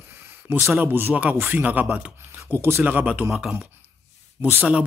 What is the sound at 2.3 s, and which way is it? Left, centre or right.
Speech, right.